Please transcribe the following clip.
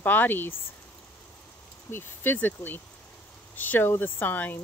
Bodies, we physically show the sign.